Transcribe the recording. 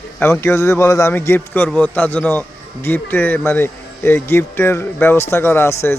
এবং কেউ যদি বলে যে আমি গিফট করব, তার জন্য গিফটে মানে এই গিফটের ব্যবস্থা করা আছে।